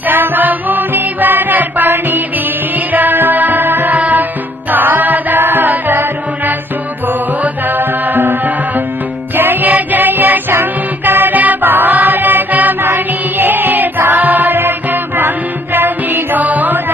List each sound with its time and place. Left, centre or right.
0.0 s music: right